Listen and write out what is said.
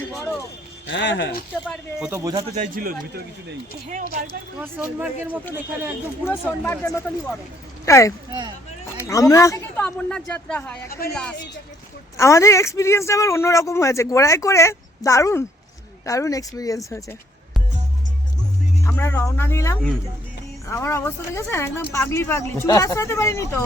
হ্যাঁ হ্যাঁ, ও তো বোঝাতে চাইছিল যে ভিতরে কিছু নেই। তোমার সোনমার্গের মতন এখানে একদম পুরো সোনমার্গের মতনই বড়। তাই আমরা তো অমরনাথ যাত্রা হয় একদম লাস্ট। আমাদের এক্সপিরিয়েন্সটা আবার অন্যরকম হয়েছে, ঘোড়ায় করে দারুণ দারুণ এক্সপিরিয়েন্স হয়েছে। আমরা রওনা দিলাম। আমার অবস্থা দেখেছেন, একদম পাগলি পাগলি, চুল আঁচড়াতে পারিনি তো।